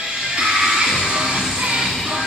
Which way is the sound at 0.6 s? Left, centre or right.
Centre.